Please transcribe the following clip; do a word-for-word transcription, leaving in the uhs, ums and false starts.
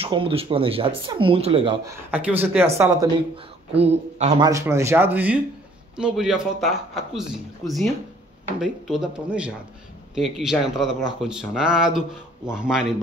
Cômodos planejados, isso é muito legal. Aqui você tem a sala também com armários planejados e não podia faltar a cozinha. Cozinha também toda planejada. Tem aqui já a entrada para o ar-condicionado, um armário